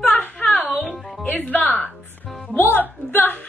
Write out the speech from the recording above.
The hell is that? What the